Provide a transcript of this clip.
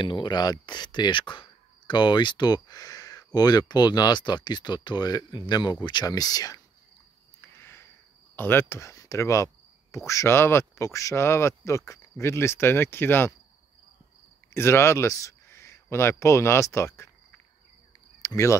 Raditi teško. Kao isto ovdje polunastavak, isto to je nemoguća misija. Ali eto, treba pokušavat, pokušavat, dok vidjeli ste neki dan, izradile su onaj polunastavak. Bila